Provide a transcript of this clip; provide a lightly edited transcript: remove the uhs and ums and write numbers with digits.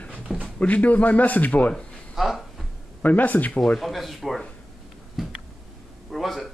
What'd you do with my message board? Huh? My message board. What message board? Where was it?